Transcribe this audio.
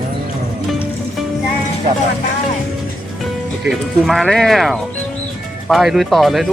โอเคคุณครูมาแล้ว ไปลุยต่อเลยลูก